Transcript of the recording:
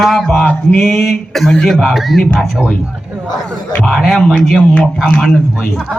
बागणी म्हणजे बागणी भाषा होईल, भाड्या म्हणजे मोठा माणूस होईल.